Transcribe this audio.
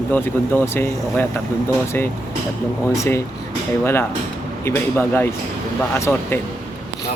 12 kung 12, o kaya 3 12, 3 11, ay wala. Iba-iba guys. Kumbaga assorted.